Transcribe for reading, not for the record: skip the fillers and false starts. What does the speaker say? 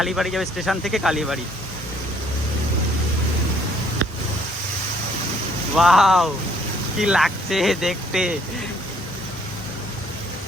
কালীবাড়ি যাবে, স্টেশন থেকে কালীবাড়ি। ওয়াও, কি লাগছে দেখতে।